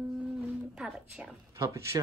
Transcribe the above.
Puppet show. Puppet show.